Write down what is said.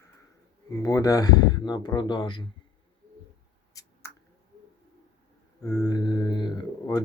Буде на продажу.